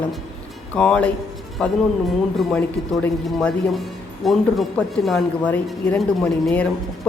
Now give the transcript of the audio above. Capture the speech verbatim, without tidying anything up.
காலை பதினொன்று மூன்று மணிக்கு தொடங்கி மதியம் ஒன்று முப்பத்து நான்கு வரை இரண்டு மணி நேரம்.